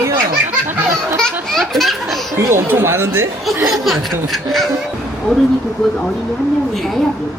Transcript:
그거 엄청 많은데? 어른이 두 분, 어린이 한 명인가요?